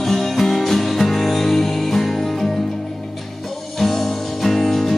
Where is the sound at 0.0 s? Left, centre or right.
Centre.